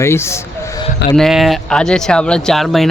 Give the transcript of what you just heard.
અને આજે છે આપણે 4 મહિના.